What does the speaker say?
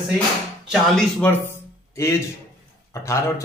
से 40 वर्ष एज, 18 और।